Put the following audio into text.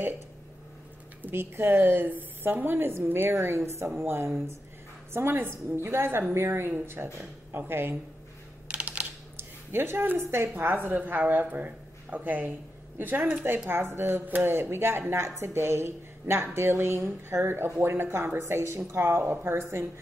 Because someone is mirroring you guys are mirroring each other, okay? You're trying to stay positive, however, okay? You're trying to stay positive, but we got not today, not dealing, hurt, avoiding a conversation, call, or person.